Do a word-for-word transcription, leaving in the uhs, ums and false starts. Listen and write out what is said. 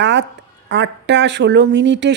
রাত আটটা ষোলো মিনিটে।